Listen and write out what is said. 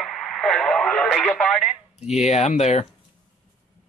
Beg your pardon? Yeah, I'm there.